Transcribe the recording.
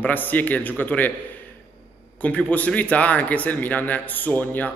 Brassier, che è il giocatore con più possibilità, anche se il Milan sogna